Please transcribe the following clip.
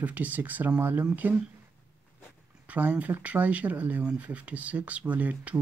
56 را معلوم کن. Prime factorize شی ره، 1156 بله 2.